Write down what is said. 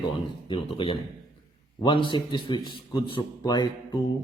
Ito, ang tinutukoy yan. One safety switch could supply two.